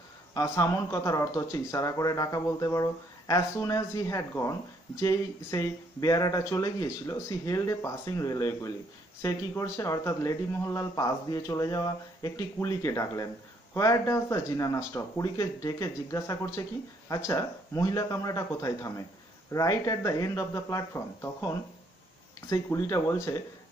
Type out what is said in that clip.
সামন কথার অর্থ হচ্ছে ইশারা করে ডাকা বলতে পারো। As soon as he had gone, যেই সেই বেয়ারাটা চলে গিয়েছিল, she hailed a passing railway coolie. সে কি করছে, অর্থাৎ লেডি মোহনলাল পাশ দিয়ে চলে যাওয়া একটি কুলিকে ডাকলেন। Where does the zenana stop? কুলিকে ডেকে জিজ্ঞাসা করছে কি, আচ্ছা মহিলা কামরাটা কোথায় থামে? Right at the end of the platform. তখন সেই কুলিটা বলছে।